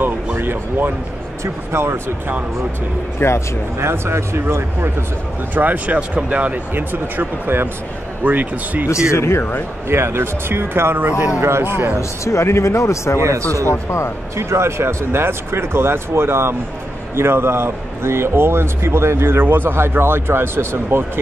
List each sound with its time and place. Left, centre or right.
0.4 s a man's voice: right
3.2 s a man's voice: left
3.8 s a man's voice: right
5.5 s speech: right
9.1 s a man's voice: left
9.8 s speech: right
11.1 s speech: right
11.4 s a man's voice: right
12.0 s a man's voice: left
13.2 s speech: right
13.7 s a man's voice: left
14.3 s a man's voice: right